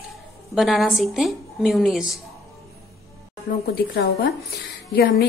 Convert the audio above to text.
बनाना सीखते हैं मेयोनीज। आप लोगों को दिख रहा होगा, यह हमने